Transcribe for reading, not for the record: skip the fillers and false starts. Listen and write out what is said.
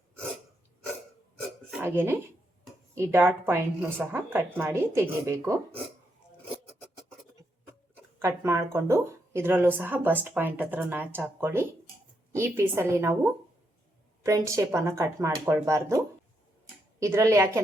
ಹಾಗೆಯೇ ಈ ಡಾಟ್ ಪಾಯಿಂಟ್ನು ಸಹ ಕಟ್ ಮಾಡಿ ತೆಗಿಬೇಕು. ಕಟ್ ಮಾಡಿಕೊಂಡು ಇದರಲ್ಲೂ ಸಹ ಬಸ್ಟ್ ಪಾಯಿಂಟ್ ಹತ್ರ ನಾಚ್ ಹಾಕ್ಕೊಳ್ಳಿ. ಈ ಪೀಸಲ್ಲಿ ನಾವು ಫ್ರಂಟ್ ಶೇಪನ್ನು ಕಟ್ ಮಾಡ್ಕೊಳ್ಬಾರ್ದು. ಇದರಲ್ಲಿ ಯಾಕೆ?